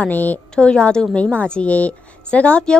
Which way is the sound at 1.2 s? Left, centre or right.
Left.